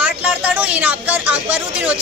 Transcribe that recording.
మాట్లాడతాడు. ఈయన అక్బరుద్దీన్.